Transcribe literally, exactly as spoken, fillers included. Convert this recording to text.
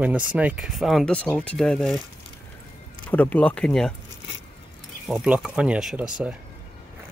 When the snake found this hole today, they put a block in here, or block on here, should I say.